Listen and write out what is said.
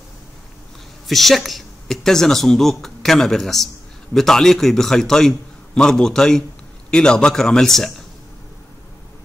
في الشكل اتزن صندوق كما بالرسم بتعليقه بخيطين مربوطين إلى بكرة ملساء.